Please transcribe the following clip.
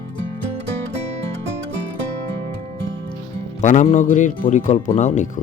পানাম নগরীর পরিকল্পনাও নিখুঁত।